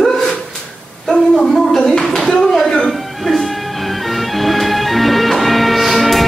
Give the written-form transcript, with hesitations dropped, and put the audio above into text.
നീ നന്നോട്ടെ, നീ വൃത്തികേടൊന്നും കാണിക്കരുത്. പ്ലീസ്.